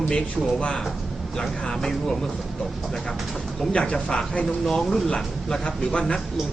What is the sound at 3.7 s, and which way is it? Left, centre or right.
Speech, left.